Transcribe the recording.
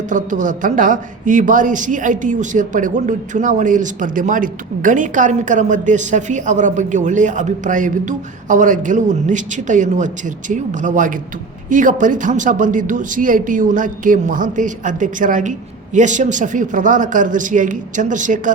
ನೇತೃತ್ವದ ತಂಡ ಈ ಬಾರಿ ಸಿಐಟಿಯು ಸೇರ್ಪಡೆಗೊಂಡು ಚುನಾವಣೆಯಲ್ಲಿ ಸ್ಪರ್ಧೆ ಮಾಡಿತ್ತು. ಗಣಿ ಕಾರ್ಮಿಕರ ಮಧ್ಯೆ ಸಫಿ ಅವರ ಬಗ್ಗೆ ಒಳ್ಳೆಯ ಅಭಿಪ್ರಾಯವಿದ್ದು, ಅವರ ಗೆಲುವು ನಿಶ್ಚಿತ ಎನ್ನುವ ಚರ್ಚೆಯೂ ಬಲವಾಗಿತ್ತು. ಈಗ ಫಲಿತಾಂಶ ಬಂದಿದ್ದು, ಸಿಐಟಿಯುನ ಕೆ ಮಹಾಂತೇಶ್ ಅಧ್ಯಕ್ಷರಾಗಿ, ಎಸ್ಎಂ ಸಫಿ ಪ್ರಧಾನ ಕಾರ್ಯದರ್ಶಿಯಾಗಿ, ಚಂದ್ರಶೇಖರ್.